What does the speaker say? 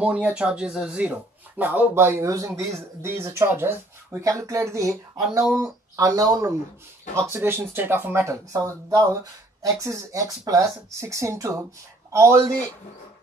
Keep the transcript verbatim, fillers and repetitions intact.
Ammonia charge is zero. Now by using these these charges, we calculate the unknown unknown oxidation state of a metal. So now X is X plus six into all the